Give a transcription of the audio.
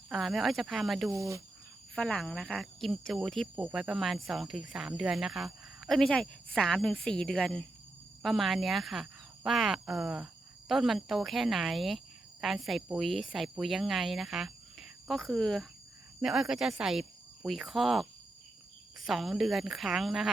แม่อ้อยจะพามาดู ฝรั่งนะคะ กิมจูที่ปลูกไว้ประมาณ 2-3 เดือนนะคะ เอ้ยไม่ใช่ 3-4 เดือน ประมาณเนี้ยค่ะ ว่า ต้นมันโตแค่ไหน การใส่ปุ๋ยใส่ปุ๋ยยังไงนะคะ ก็คือ แม่อ้อยก็จะใส่ปุ๋ยคอก 2 เดือนครั้งนะคะ